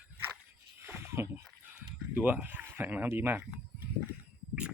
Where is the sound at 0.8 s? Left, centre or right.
Right.